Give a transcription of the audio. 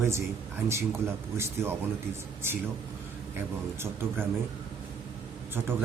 যে আইন শৃঙ্খলা পরিস্থিতি অবনতি ছিল এবং চট্টগ্রাম।